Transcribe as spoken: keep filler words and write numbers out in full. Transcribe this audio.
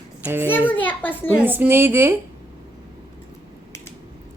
Evet. Size bunu yapmasını Bunun ismi neydi?